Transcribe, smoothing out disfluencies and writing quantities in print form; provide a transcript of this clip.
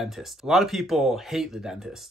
Dentist. A lot of people hate the dentist.